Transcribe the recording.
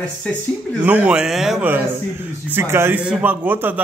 Parece ser simples, né? Não é, mano. Não é simples de Se caísse uma gota.